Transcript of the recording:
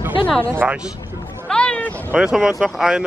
Genau, das Fleisch. Fleisch. Und jetzt holen wir uns noch eine.